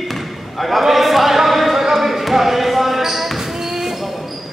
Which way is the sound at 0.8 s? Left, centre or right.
Centre.